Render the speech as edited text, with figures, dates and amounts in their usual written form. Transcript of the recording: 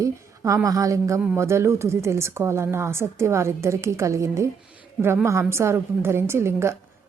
ఆ మహాలింగం మొదలు తుది తెలుసుకోవాలన్న ఆసక్తి వారిద్దరికీ కలిగింది. బ్రహ్మ హంసారూపం ధరించి లింగ